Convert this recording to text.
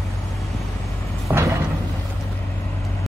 (no speech)